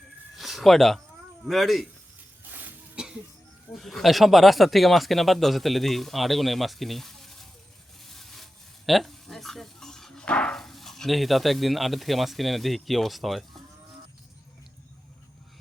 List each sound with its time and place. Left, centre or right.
0.3 s a sound: centre
1.5 s speech: centre
2.5 s cough: right
2.9 s a sound: centre
3.8 s speech: centre
8.0 s sawing: centre
8.9 s speech: centre